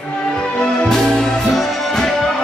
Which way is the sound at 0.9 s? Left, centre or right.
Centre.